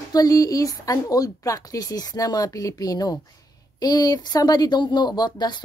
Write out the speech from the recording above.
Actually is an old practices na mga Pilipino. If somebody don't know about the